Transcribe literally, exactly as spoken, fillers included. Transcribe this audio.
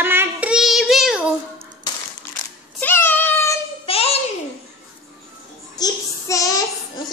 มารีวิว เช่นเป็น กิฟเซฟไม่ใช่